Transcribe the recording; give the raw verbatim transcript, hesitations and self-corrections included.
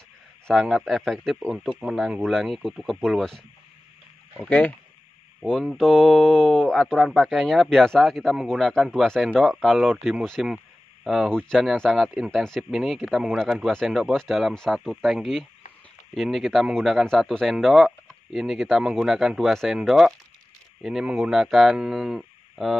Sangat efektif untuk menanggulangi kutu kebul bos. Oke, untuk aturan pakainya biasa kita menggunakan dua sendok. Kalau di musim eh, hujan yang sangat intensif ini kita menggunakan dua sendok bos dalam satu tangki. Ini kita menggunakan satu sendok, ini kita menggunakan dua sendok, ini menggunakan eh,